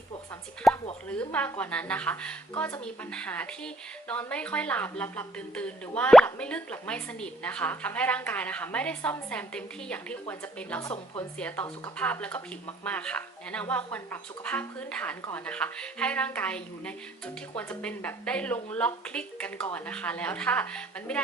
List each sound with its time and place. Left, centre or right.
0.6 s a sound: centre
1.0 s speech: centre
10.9 s speech: centre
11.3 s speech: centre